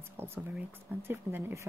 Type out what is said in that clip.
It's also very expensive. And then if